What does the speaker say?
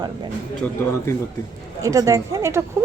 পারবেন। 14 আনা 3 রত্তি। এটা দেখেন, এটা খুবই।